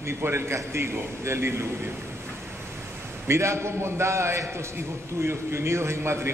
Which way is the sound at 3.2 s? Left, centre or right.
Right.